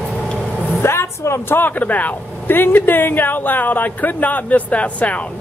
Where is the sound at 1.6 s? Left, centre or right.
Left.